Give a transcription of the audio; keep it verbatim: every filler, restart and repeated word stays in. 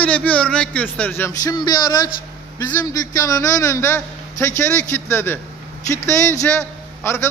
Şöyle bir örnek göstereceğim. Şimdi bir araç bizim dükkanın önünde tekeri kilitledi. Kitleyince arkadaş